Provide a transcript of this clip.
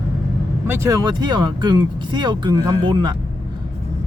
ไม่เชิงว่าเที่ยวอะกึ่งเที่ยวกึ่งทำบุญอ่ะ